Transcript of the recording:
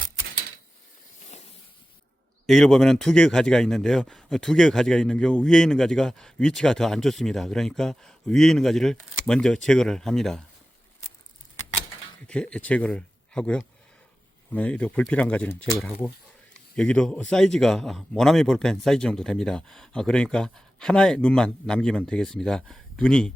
여기를 보면 두 개의 가지가 있는데요. 두 개의 가지가 있는 경우 위에 있는 가지가 위치가 더 안 좋습니다. 그러니까 위에 있는 가지를 먼저 제거를 합니다. 이렇게 제거를 하고요. 보면 이렇게 불필요한 가지는 제거를 하고, 여기도 사이즈가 모나미 볼펜 사이즈 정도 됩니다. 그러니까 하나의 눈만 남기면 되겠습니다. 눈이.